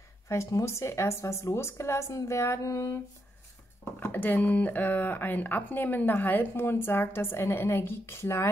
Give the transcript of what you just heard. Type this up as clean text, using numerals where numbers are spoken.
Vielleicht muss hier erst was losgelassen werden, denn ein abnehmender Halbmond sagt, dass eine Energie